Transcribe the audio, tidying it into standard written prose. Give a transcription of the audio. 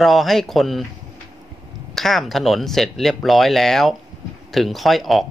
รอให้คน ข้ามถนนเสร็จเรียบร้อยแล้ว ถึงค่อยออก